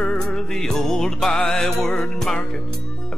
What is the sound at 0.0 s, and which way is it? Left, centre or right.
Music, centre.